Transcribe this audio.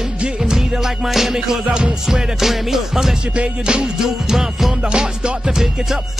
Getting heated like Miami, 'cause I won't swear to Grammy unless you pay your dues, do. Rhyme from the heart, start to pick it up.